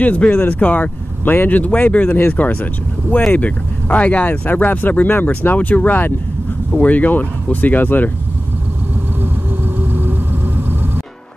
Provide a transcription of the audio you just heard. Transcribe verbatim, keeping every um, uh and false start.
Engine's bigger than his car. My engine's way bigger than his car's engine. Way bigger. All right, guys, that wraps it up. Remember, it's not what you're riding, but where you're going. We'll see you guys later.